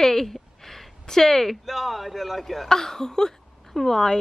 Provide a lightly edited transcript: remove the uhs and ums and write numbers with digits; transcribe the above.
3, 2. No, I don't like it. Oh my.